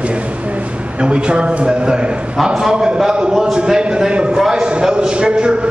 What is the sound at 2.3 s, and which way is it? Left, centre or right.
Speech, centre.